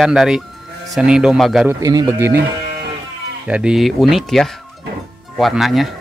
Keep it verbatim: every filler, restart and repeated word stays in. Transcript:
Dari seni domba Garut ini begini. Jadi unik ya warnanya.